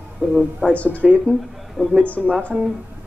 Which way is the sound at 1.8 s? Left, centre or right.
Centre.